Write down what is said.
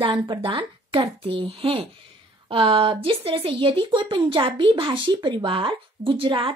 आदान प्रदान करते हैं। जिस तरह से यदि कोई पंजाबी भाषी परिवार गुजरात।